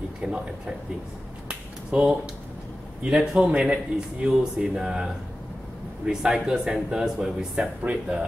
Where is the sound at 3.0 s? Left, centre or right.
Centre.